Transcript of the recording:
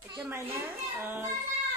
এতিয়া মাইনা।